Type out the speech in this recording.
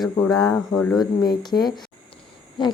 গুঁড়া, হলুদ মেখে।